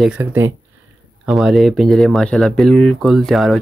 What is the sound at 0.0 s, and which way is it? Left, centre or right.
Speech, centre.